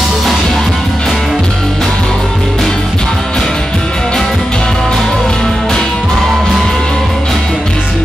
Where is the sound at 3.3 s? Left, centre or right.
Centre.